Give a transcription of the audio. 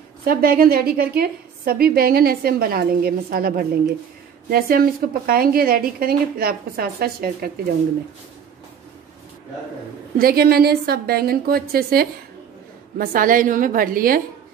सब बैंगन रेडी करके सभी बैंगन ऐसे हम बना लेंगे, मसाला भर लेंगे। जैसे हम इसको पकाएंगे, रेडी करेंगे, फिर आपको साथ साथ शेयर करती जाऊंगी मैं। देखिए मैंने सब बैंगन को अच्छे से मसाला इन्होंने भर लिया है।